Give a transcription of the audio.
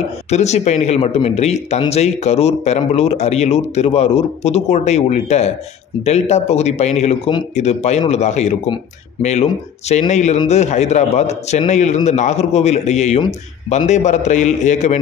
திருச்சி பயணிகள் மட்டுமின்றி தஞ்சை, கரூர், பெரம்பலூர், அரியலூர், திருவாரூர், புதுக்கோட்டை உள்ளிட்ட டெல்டா பகுதி பயணிகளுக்கும் இது பயனுள்ளதாக இருக்கும். மேலும் சென்னையிலிருந்து ஹைதராபாத், சென்னையிலிருந்து நாகர்கோவில் இடையேயும் வந்தே பாரத் ரயில் இயக்க வேண்டும்.